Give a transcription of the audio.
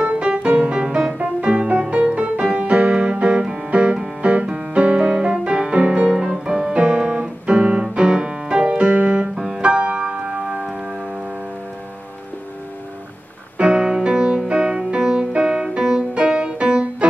(no speech)